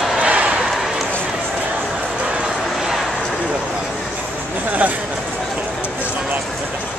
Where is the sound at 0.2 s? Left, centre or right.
Right.